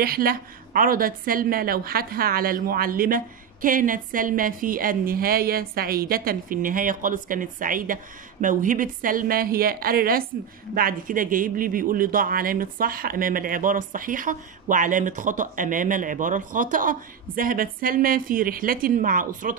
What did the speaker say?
رحلة عرضت سلمى لوحتها على المعلمة. كانت سلمى في النهاية سعيدة، في النهاية خالص كانت سعيدة. موهبة سلمى هي الرسم. بعد كده جايب لي بيقول لي ضع علامة صح أمام العبارة الصحيحة وعلامة خطأ أمام العبارة الخاطئة. ذهبت سلمى في رحلة مع أسرتها.